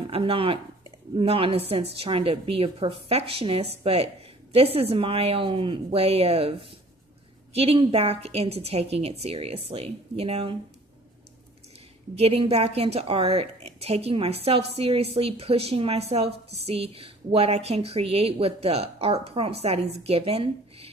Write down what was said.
I'm not in a sense trying to be a perfectionist, but this is my own way of getting back into taking it seriously, you know? Getting back into art, taking myself seriously, pushing myself to see what I can create with the art prompts that he's given.